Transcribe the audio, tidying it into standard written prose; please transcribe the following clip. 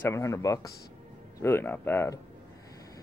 700 bucks. It's really not bad.